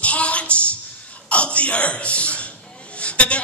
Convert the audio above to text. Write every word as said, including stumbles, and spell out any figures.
Parts of the earth. That there